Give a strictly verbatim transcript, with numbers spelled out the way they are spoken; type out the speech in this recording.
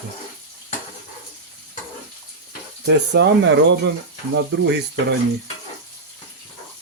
Те саме робимо на другій стороні.